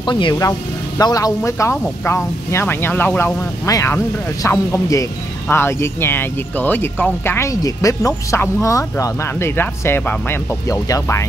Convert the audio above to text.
Có nhiều đâu, lâu lâu mới có một con nha bạn nha. Lâu lâu mấy ảnh xong công việc, việc nhà, việc cửa, việc con cái, việc bếp núc xong hết rồi mấy ảnh đi ráp xe và mấy ảnh phục vụ cho các bạn.